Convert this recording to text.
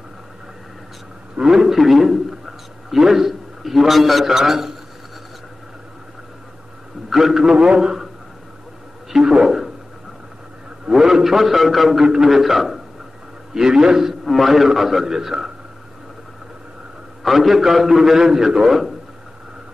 Նոյն թիւին ես հիւանդացայ կրկնուող թիֆով, որը չորս անգամ կրկնուեցաւ, եւ ես մահէն ազատուեցայ։ Անկէ կազդուրուելէն յետոյ։